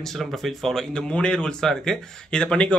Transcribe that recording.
Instagram profile follow. இந்த மூணே rules தான் இருக்கு. இதை பண்ணிக்கோ.